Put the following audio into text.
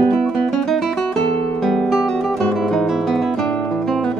(no speech)